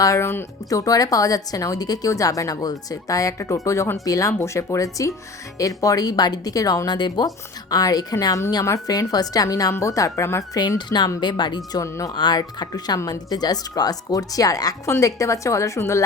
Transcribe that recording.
কারণ টোটো আরে পাওয়া যাচ্ছে না, ওইদিকে কেউ যাবে না বলছে। তাই একটা টোটো যখন পেলাম বসে পড়েছি। এরপরেই বাড়ির দিকে রওনা দেব। আর এখানে আমি আমার ফ্রেন্ড, ফার্স্টে আমি নামবো, তারপর আমার ফ্রেন্ড নামবে বাড়ির জন্য। আর খাটু শ্যাম মন্দিরটা জাস্ট ক্রস করছি। আর এখন দেখতে পাচ্ছ কত সুন্দর।